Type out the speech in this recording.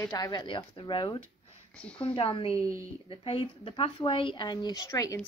Directly off the road. So you come down the pathway and you're straight into